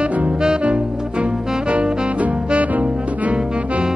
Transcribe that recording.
(no speech)